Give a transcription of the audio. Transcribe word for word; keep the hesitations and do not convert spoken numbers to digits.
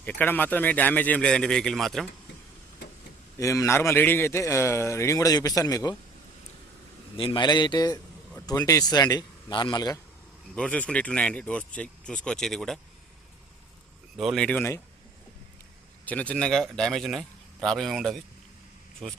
ఎక్కడ మాత్రం ఏ డ్యామేజ్ ఏం లేదండి వెహికల్ మాత్రం. ఇది నార్మల్ రీడింగ్ అయితే ఆ, రీడింగ్ కూడా చూపిస్తాను మీకు. దీని మైలేజ్ అయితే ట్వంటీ ఇస్తుందండి నార్మల్గా. డోర్స్ చూసుకుంటే ఇట్లున్నాయండి. డోర్స్ చెక్ చూసుకోవచ్చు. ఇది కూడా డోర్లు నీట్గా ఉన్నాయి. చిన్న చిన్నగా డ్యామేజ్ ఉన్నాయి, ప్రాబ్లం ఏమి ఉండదు. చూసుకో.